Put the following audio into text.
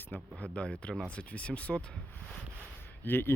Нагадаю, 13 800. Є.